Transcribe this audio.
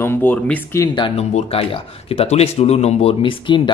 Nombor miskin dan nombor kaya. Kita tulis dulu nombor miskin.